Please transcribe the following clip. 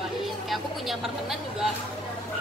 Kayak aku punya apartemen juga.